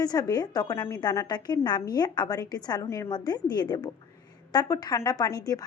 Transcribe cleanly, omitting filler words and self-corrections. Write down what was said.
যাবে তখন আমি দানাটাকে নামিয়ে আবার একটি চালুনির মধ্যে দিয়ে দেব। তারপর ঠান্ডা পানি দিয়ে।